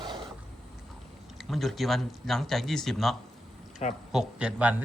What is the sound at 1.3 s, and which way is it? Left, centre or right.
Speech, centre.